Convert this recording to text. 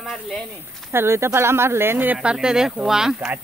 Marlene. Saludito para la Marlene de parte de Juan.